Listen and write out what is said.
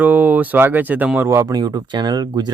તો સ્વાગત છે તમારું આપણી યુટ્યુબ ચેનલ.